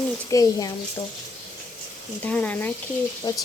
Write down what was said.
જ ગઈ છે આમ તો. ધાણા નાખી પછી.